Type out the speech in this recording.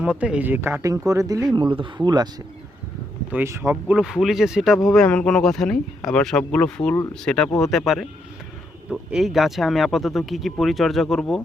মতে এই যে কাটিং করে দিলেই মূলত ফুল আসে। তো এই সবগুলো ফুলই যে সেট হবে এমন কোনো কথা নেই, আবার সবগুলো ফুল সেট আপও হতে পারে। তো এই গাছে আমি আপাতত কি কি পরিচর্যা করব।